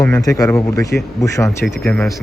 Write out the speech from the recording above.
Olmayan tek araba buradaki bu şu an çektiklerim arasında.